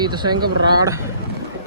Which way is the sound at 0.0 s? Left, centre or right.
Centre.